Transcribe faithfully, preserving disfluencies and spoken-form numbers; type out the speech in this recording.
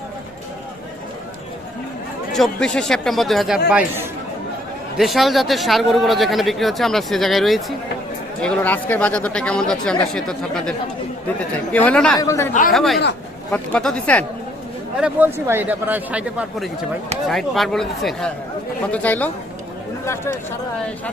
চব্বিশে সেপ্টেম্বর দুই হাজার বাইশ দেশাল জাতের সার গরুগুলো যেখানে বিক্রি হচ্ছে আমরা সে জায়গায় রয়েছি। এগুলোর আজকের বাজার দরটা কেমন যাচ্ছে আমরা সে তথ্য আপনাদের দিতে চাই। কি হলো না? হ্যাঁ ভাই। কত- কত দিচ্ছেন? আরে বলছি ভাই, এটা প্রায় ষাটে পার পড়ে গেছে ভাই। ষাট পার বলে দিচ্ছেন? হ্যাঁ। কত চাইলো? লাস্টে সাড়ে।